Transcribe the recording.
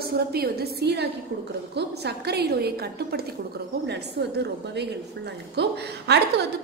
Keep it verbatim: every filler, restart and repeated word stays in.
சுரப்பியை வந்து சீராக்கி கொடுக்கறதுக்கும் சர்க்கரை நோயை கட்டுப்படுத்தி கொடுக்கறதுக்கும் நட்ஸ் வந்து ரொம்பவே ஹெல்ப்ஃபுல்லாக இருக்கும். அடுத்து வந்து.